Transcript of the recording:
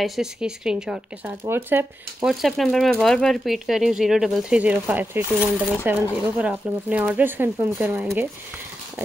Prices की screenshot के साथ। व्हाट्सएप नंबर मैं बार बार रिपीट कर रही हूँ, 03305321770 पर आप लोग अपने ऑर्डर्स कंफर्म करवाएंगे।